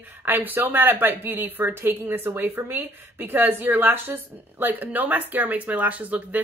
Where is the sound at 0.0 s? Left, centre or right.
Right.